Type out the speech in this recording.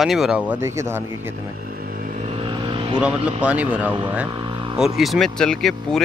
पानी भरा हुआ है, देखिए धान के खेत में पूरा मतलब पानी भरा हुआ है और इसमें चल के पूरे।